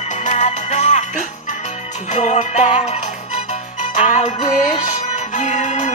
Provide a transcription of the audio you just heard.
My back to your back. I wish you.